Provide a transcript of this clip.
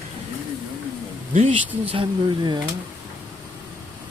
Ne içtin sen böyle ya?